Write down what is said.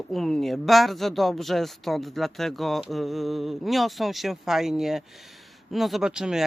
U mnie bardzo dobrze, stąd dlatego niosą się fajnie. No zobaczymy,